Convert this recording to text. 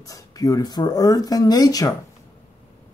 Beautiful earth and nature.